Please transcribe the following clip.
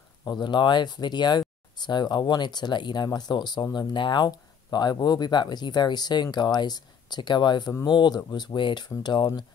or the live video. So I wanted to let you know my thoughts on them now, but I will be back with you very soon, guys, to go over more that was weird from Don.